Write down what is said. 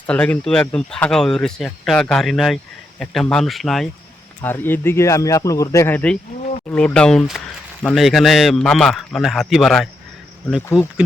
রাস্তাটা কিন্তু একদম ফাঁকা হয়ে রয়েছে, একটা গাড়ি নাই, একটা মানুষ নাই। আর এইদিকে আমি আপনাদের দেখাই দিই, লোড ডাউন, মানে এখানে মামা মানে হাতি বাড়ায়, মানে খুব।